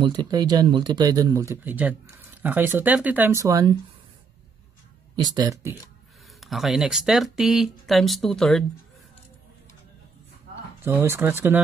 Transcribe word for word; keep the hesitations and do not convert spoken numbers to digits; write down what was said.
Multiply dyan, multiply dyan, multiply dyan. Okay, so thirty times one is thirty. Okay, next, thirty times two third. So, scratch ko na.